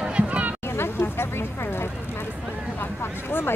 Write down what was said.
And that keeps every different type of medicine in her backpack. Or my